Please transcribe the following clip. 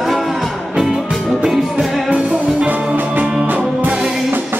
Triste.